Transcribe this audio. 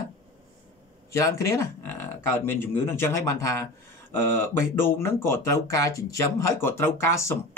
ច្រើនគ្នាណាកើតមានជំងឺហ្នឹង។ អញ្ចឹងហើយបានថាបេះដូងហ្នឹងក៏ត្រូវការចិញ្ចឹម ហើយក៏ត្រូវការសម្